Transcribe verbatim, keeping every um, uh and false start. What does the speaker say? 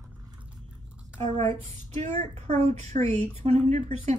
All right, Stewart Pro Treats, one hundred percent.